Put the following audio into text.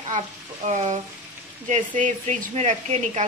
आप जैसे फ्रिज में रख के निकाल।